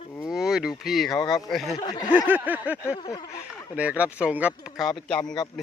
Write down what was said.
อุ้ยดูพี่เขาครับ แผนกรับส่งครับขาประจำครับ